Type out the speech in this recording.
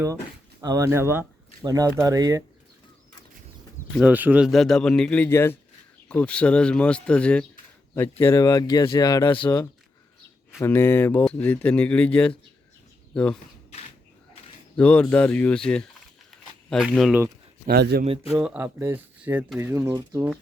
આવા ને આવા બનાવતા રહીએ. જો સુરજ દાદા પણ નીકળી ગયા છે. ખૂબ સરસ મસ્ત છે. અત્યારે વાગ્યા છે 6:30 અને બહુ રીતે નીકળી ગયા છે. જો જોરદાર વ્યૂ છે આજનો લોક. આજે મિત્રો આપણે છે ત્રીજું નોરતું.